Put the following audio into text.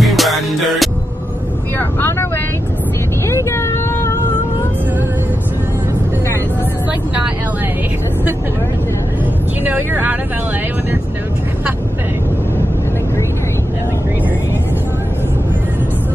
We riding dirt. We are on our way to San Diego. Guys, this is like not LA. You know you're out of LA when there's no traffic. And the greenery. And the greenery.